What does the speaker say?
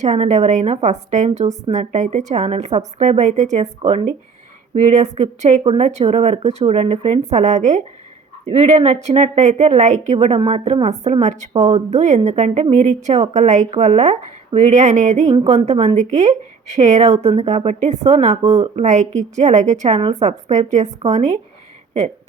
Channel ఎవరైనా first time చూస్తున్నట్లయితే channel subscribe అయితే చేసుకోండి. వీడియో స్కిప్ చేయకుండా చివరి వరకు చూడండి ఫ్రెండ్స్. అలాగే వీడియో నచ్చినట్లయితే లైక్ ఇవ్వడం మాత్రం అస్సలు మర్చిపోవద్దు. ఎందుకంటే మీరు ఇచ్చే ఒక లైక్ వల్ల వీడియో అనేది ఇంకొంతమందికి షేర్ అవుతుంది కాబట్టి. సో నాకు లైక్ ఇచ్చి అలాగే ఛానల్ సబ్స్క్రైబ్ చేసుకొని.